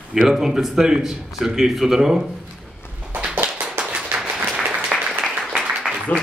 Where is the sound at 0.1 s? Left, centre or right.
Centre.